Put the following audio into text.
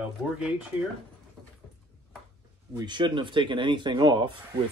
Bore gauge here. We shouldn't have taken anything off with